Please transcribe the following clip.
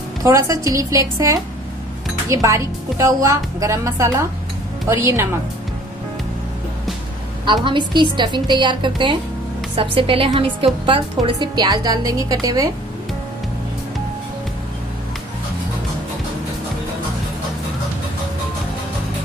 थोड़ा सा chilli flakes है, ये बारीक कुटा हुआ गरम मसाला और ये नमक। अब हम इसकी स्टफिंग तैयार करते हैं। सबसे पहले हम इसके ऊपर थोड़े से प्याज डाल देंगे कटे हुए।